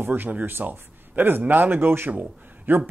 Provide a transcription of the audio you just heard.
Version of yourself. That is non-negotiable. Your